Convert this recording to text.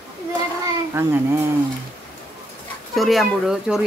അങ്ങനെ ചൊറിയാൻ പുഴു.